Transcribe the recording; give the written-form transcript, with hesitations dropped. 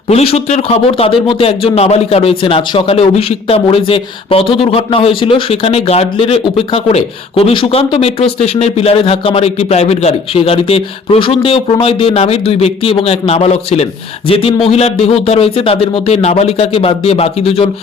Police সূত্রের খবর, তাদের মধ্যে একজন নাবালিকা রয়েছেন। আজ সকালে অভিষিক্তা মোড়ে যে পথ দুর্ঘটনা হয়েছিল, সেখানে গার্ডরেলে উপেক্ষা করে কবি সুকান্ত মেট্রো স্টেশনের পিলারে ধাক্কা মারে একটি প্রাইভেট গাড়ি। সেই গাড়িতে প্রসূন দে ও প্রণয় দে নামের দুই ব্যক্তি এবং এক নাবালক ছিলেন। যে তিন মহিলার দেহ উদ্ধার হয়েছে তাদের মধ্যে নাবালিকাকে বাদ দিয়ে বাকি দুজন